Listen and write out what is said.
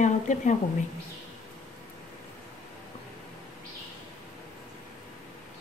Tiếp theo của mình.